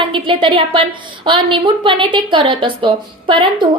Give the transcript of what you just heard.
सांगितले तरी आपण निमूटपणे ते करत असतो. परंतु